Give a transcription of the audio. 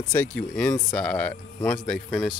Take you inside once they finish.